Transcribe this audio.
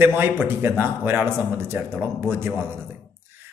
കൃത്യമായി പഠിക്കുന്ന ഒരാളെ സംബന്ധിച്ചിടത്തോളം ബോധ്യമാകുന്നത്.